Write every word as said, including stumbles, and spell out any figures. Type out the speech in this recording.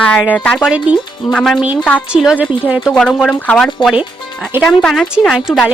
আর তারপরের দিন আমার মেন কাজ ছিল যে পিঠে তো গরম গরম খাওয়ার পরে এটা আমি বানাচ্ছি না, একটু ডালের।